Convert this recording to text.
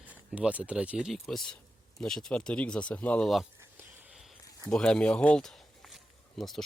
23 рік, ось на четвертий рік засигналила Богемія Голд на 100.